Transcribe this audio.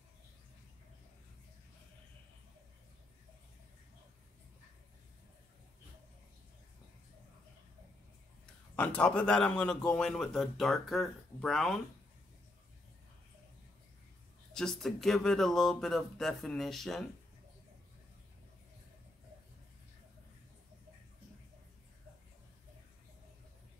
On top of that, I'm going to go in with the darker brown just to give it a little bit of definition.